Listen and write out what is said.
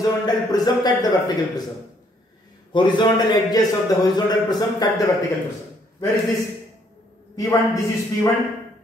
Horizontal prism cut the vertical prism. Horizontal edges of the horizontal prism cut the vertical prism. Where is this? P1, this is P1.